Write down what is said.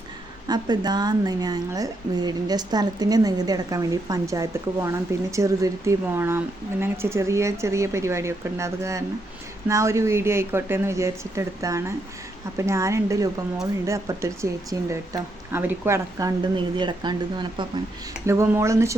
അപ്പോൾ ഇതാന്ന് ഞങ്ങൾ വീടിന്റെ സ്ഥലത്തിന്റെ നികുതി അടക്കാൻ വേണ്ടി പഞ്ചായത്തേക്ക് പോകണം, പിന്നെ ചെറുതുരുത്തി പോകണം, പിന്നെ ചെറിയ ചെറിയ പരിപാടിയൊക്കെ ഉണ്ട്. അത് കാരണം എന്നാൽ ഒരു വീഡിയോ ആയിക്കോട്ടെ എന്ന് വിചാരിച്ചിട്ടെടുത്താണ്. അപ്പോൾ ഞാനുണ്ട്, രൂപമോളുണ്ട്, അപ്പുറത്തൊരു ചേച്ചിയുണ്ട് കേട്ടോ. അവർക്കും അടക്കാണ്ട് നികുതി അടക്കാണ്ട് എന്ന് പറഞ്ഞപ്പോൾ അപ്പം രൂപമോളൊന്ന്.